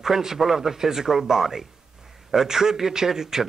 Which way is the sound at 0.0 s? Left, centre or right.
Centre.